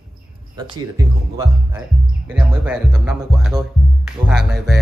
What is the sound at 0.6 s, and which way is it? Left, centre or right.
Speech, centre.